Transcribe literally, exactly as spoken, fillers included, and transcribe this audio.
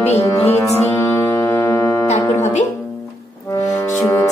বেঁধেছি। তারপর হবে।